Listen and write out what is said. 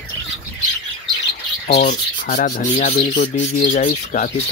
और हरा धनिया भी इनको दे दिए गाइस, काफ़ी।